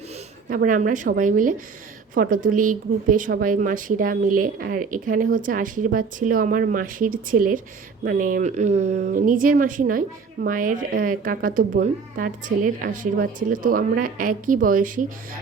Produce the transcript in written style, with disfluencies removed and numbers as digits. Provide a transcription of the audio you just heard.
তারপরে আমরা সবাই মিলে ফটো তুলি গ্রুপে, সবাই মাসিরা মিলে। আর এখানে হচ্ছে আশীর্বাদ ছিল আমার মাসির ছেলের, মানে নিজের মাসি নয়, মায়ের কাকাতো বোন, তার ছেলের আশীর্বাদ ছিল। তো আমরা একই বয়সী।